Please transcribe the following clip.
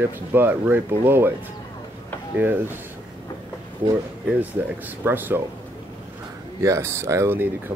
But right below it is the espresso. Yes, I will need to come.